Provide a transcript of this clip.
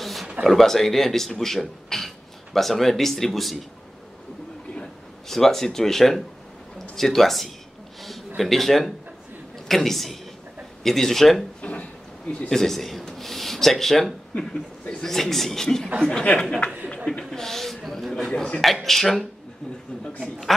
Kalau bahasa Inggris distribution. Bahasa Melayu distribusi. Sebab situation, situasi. Condition, kondisi. Institution, institusi. Section, seksi. Action,